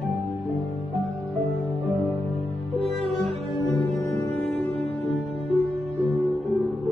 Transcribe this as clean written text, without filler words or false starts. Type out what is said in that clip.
(no speech)